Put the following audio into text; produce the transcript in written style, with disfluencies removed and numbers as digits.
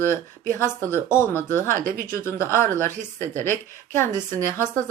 Bir hastalığı olmadığı halde vücudunda ağrılar hissederek kendisini hasta